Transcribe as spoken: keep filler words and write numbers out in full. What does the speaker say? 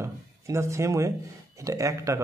In the same way এটা এক টাকা।